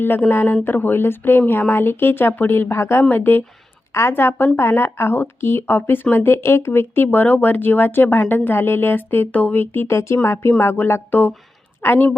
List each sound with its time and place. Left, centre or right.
0.3 s speech: left
2.7 s a woman's voice: left
3.0 s a woman's voice: left
9.3 s speech: left
9.8 s speech: left
10.2 s a woman's voice: left